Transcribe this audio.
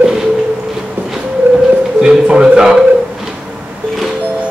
See from the top.